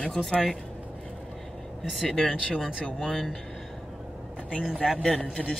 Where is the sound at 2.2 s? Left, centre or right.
Centre.